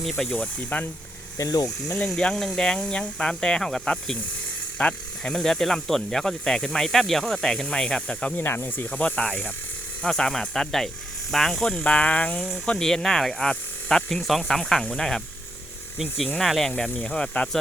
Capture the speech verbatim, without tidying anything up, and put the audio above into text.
มีประโยชน์ที่มันเป็นโรคที่มันเหลืองๆแดงๆหยังตามแต่เฮาก็ตัดทิ้งตัดให้มันเหลือแต่ลำต้นเดี๋ยวเขาจะแตกขึ้นใหม่แป๊บเดียวเขาก็แตกขึ้นใหม่ครับแต่เขามีน้ำจังซี่เขาบ่ตายครับเราสามารถตัดได้บางคนบางคนที่เห็นหน้าอาจตัดถึงสองสามครั้งพุ่นนะครับ จริงๆหน้าแรงแบบนี้เขาก็ตัดส่วน